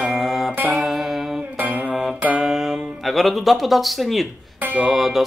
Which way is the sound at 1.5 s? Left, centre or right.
Right.